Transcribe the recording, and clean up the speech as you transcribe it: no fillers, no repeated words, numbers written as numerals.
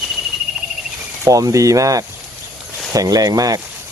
ฟอร์มดีมาก แข็งแรงมาก